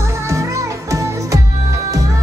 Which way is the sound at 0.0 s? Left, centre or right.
Right.